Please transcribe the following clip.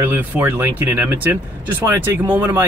Waterloo Ford Lincoln in Edmonton. Just want to take a moment of my